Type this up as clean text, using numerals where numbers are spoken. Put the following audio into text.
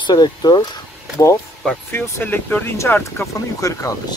Selector, both. Bak, fuel selector deyince artık kafanı yukarı kaldır.